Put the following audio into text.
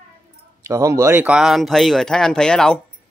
Rồi hôm bữa đi coi anh Phi rồi thấy anh Phi ở đâu?